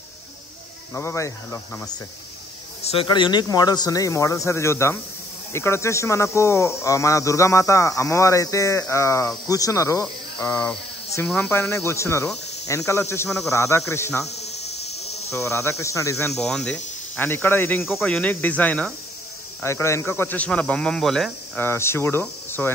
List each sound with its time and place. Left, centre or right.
0.9 s speech: centre
2.8 s speech: centre
14.3 s insect: left
15.3 s speech: centre